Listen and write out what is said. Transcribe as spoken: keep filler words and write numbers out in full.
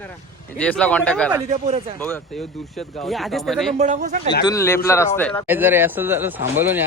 जयेशला contact करा. त्या पोराचा. बघू शकता, ह्यो दुर्शत गाव. आधीच त्याचा नंबर टाकू सांगा. इथून लेफ्टला रस्ता आहे. जर असं जरा सांभाळून या.